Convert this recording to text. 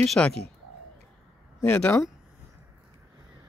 You, Sharky. Yeah, darling.